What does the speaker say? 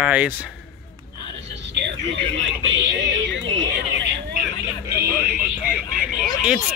Guys. It's